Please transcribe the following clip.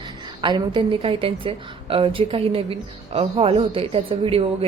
आणि मग त्यांनी काही त्यांचे जे काही नवीन हॉल होते त्याचा व्हिडिओ वगैरे.